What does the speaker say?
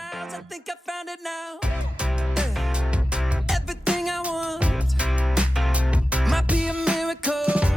I think I found it now. Everything I want might be a miracle.